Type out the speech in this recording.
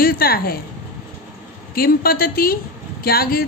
गिरता है। किम पतति, क्या गिरता।